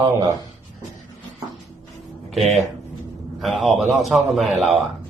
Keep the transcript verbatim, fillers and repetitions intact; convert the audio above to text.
ช่องเหรอ โอเค อ่าออกมานอกช่องทำไมเราอ่ะ